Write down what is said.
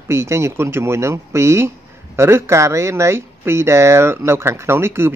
2 អញ្ចឹងយើងគុណជាមួយនឹង2 ឬការ៉េនៃ2ដែលនៅខាងក្នុងនេះគឺ។